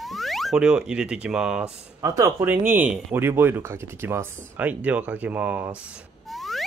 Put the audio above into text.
これを入れていきます。あとはこれにオリーブオイルかけていきます。はい、ではかけます。